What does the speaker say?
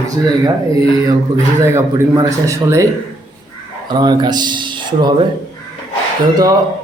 কিছু জায়গা, এই অল্প কিছু জায়গা পুটিং মারা শেষ হলেই রঙের কাজ শুরু হবে। যেহেতু।